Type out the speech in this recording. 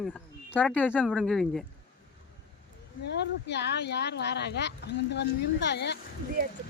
துரட்டி வச்சு தான் பிடுங்குவீங்க. நேருக்கு யார் யார் வராங்க, முந்தி வந்து இருந்தாங்க.